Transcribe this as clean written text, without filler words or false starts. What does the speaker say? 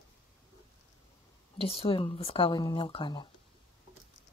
Рисуем восковыми мелками.